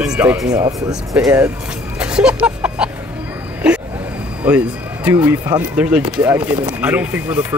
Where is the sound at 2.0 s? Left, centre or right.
Centre.